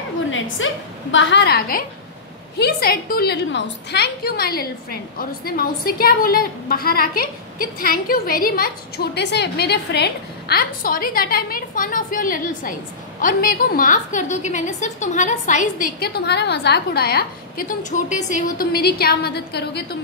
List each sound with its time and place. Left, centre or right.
0.6 s a woman's voice: left
1.1 s a woman's voice: left